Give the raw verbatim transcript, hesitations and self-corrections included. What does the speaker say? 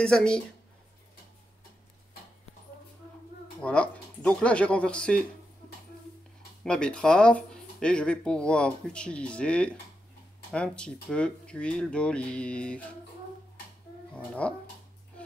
Les amis. Voilà. Donc là, j'ai renversé ma betterave et je vais pouvoir utiliser un petit peu d'huile d'olive. Voilà.